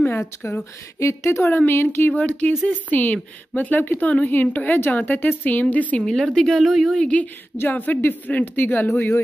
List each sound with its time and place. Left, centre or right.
0.0 s speech: left
0.9 s speech: left
2.1 s a woman's voice: left
6.0 s speech: centre
7.0 s a woman's voice: centre
8.8 s speech: left